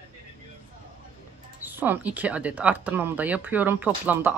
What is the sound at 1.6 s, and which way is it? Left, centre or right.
Speech, centre.